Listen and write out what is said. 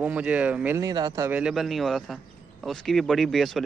वो मुझे मिल नहीं रहा था, अवेलेबल नहीं हो रहा था। उसकी भी बड़ी बेस वाली।